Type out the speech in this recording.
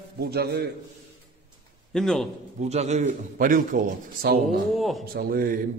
Бул жагы Эмне болот? Бул жагы парилка болот, сауна. Мисалы.